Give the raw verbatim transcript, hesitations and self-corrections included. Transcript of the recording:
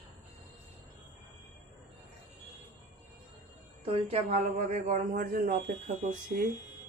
তৈলটা ভালোভাবে গরম হওয়ার জন্য অপেক্ষা করছি।